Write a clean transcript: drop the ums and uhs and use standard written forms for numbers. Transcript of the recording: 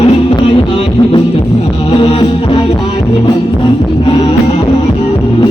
ตายายที่บนจันทรา ตายายที่บนจันทรา